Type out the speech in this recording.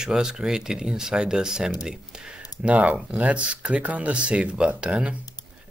Was created inside the assembly. Now let's click on the save button.